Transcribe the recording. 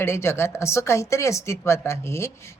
जगात असं काहीतरी अस्तित्वात आहे.